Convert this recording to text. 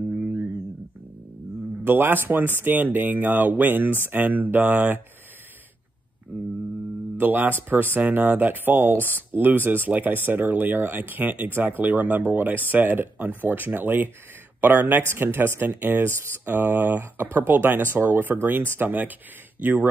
The last one standing wins, and the last person that falls loses, like I said earlier. I can't exactly remember what I said, unfortunately. But our next contestant is a purple dinosaur with a green stomach. You